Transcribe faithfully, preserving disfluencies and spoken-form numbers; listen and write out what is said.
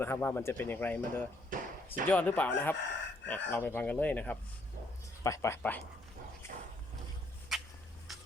นะครับว่ามันจะเป็นอย่างไรมันจะ สุดยอดหรือเปล่านะครับอ่ะเราไปฟังกันเลยนะครับ ไปไปไป